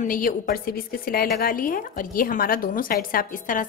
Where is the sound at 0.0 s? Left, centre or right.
Left.